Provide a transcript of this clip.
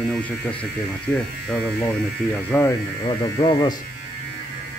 E UÇK-së e kemë atje, edhe vllavin e tij Azarin, Rado Bravës.